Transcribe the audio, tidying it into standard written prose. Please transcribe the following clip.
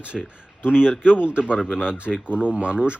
দুনিয়ার কেউ বলতে পারবে না যে কোনো মানুষ।